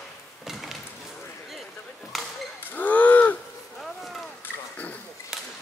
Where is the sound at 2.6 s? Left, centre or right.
Left.